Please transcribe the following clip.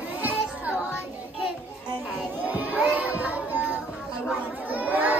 I want the world.